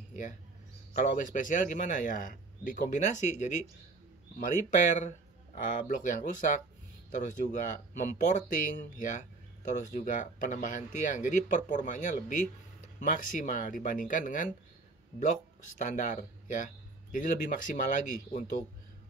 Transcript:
Ya. Kalau OB spesial gimana ya? Dikombinasi, jadi merepair blok yang rusak, terus juga memporting ya, terus juga penambahan tiang. Jadi performanya lebih maksimal dibandingkan dengan blok standar ya. Jadi lebih maksimal lagi untuk